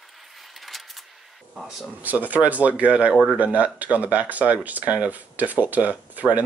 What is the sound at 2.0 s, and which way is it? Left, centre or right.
Speech, right.